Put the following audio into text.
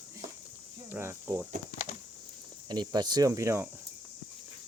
ปลาโกด อันนี้ปลาเสื่อมพี่น้อง